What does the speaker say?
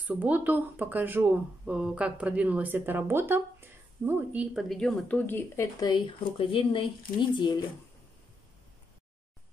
В субботу покажу, как продвинулась эта работа. Ну и подведем итоги этой рукодельной недели.